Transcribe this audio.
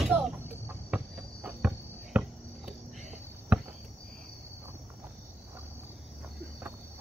Go.